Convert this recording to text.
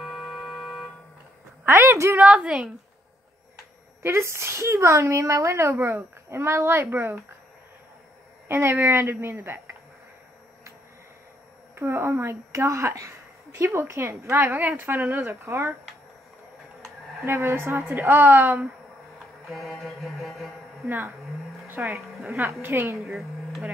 I didn't do nothing. They just T-boned me and my window broke. And my light broke. And they rear-ended me in the back. Bro, oh my god. People can't drive. I'm gonna have to find another car. Whatever, this will have to do. No. Sorry, I'm not getting injured. Whatever.